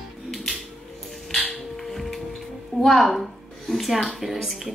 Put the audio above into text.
¡Wow! Ya, pero es que